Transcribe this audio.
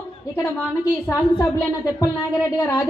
ఇక్కడ మనకి శాసనసభ్యులైన తిప్పల నాగిరెడ్డి గారు.